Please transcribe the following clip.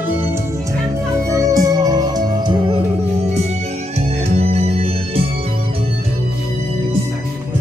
(no speech)